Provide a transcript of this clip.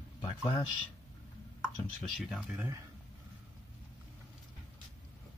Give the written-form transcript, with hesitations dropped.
Black Flash. So I'm just going to shoot down through there.